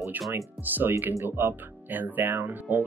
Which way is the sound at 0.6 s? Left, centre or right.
Right.